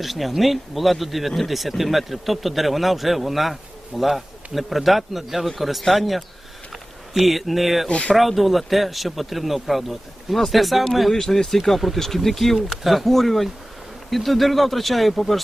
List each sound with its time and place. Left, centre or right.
0.0 s speech: centre
7.9 s speech: left
8.1 s speech: centre
11.1 s speech: centre